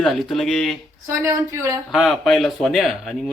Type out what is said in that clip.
झाली तर लगे सोन्याहून पिवळं. हा, पहिला सोन्या आणि.